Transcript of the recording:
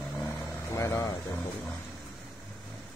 Máy đó là chạy khủng.